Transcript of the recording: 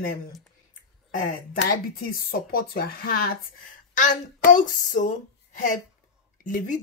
Diabetes, support your heart, and also help libido.